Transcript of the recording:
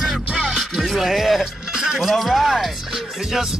You want to hear? Well, all right. It's just.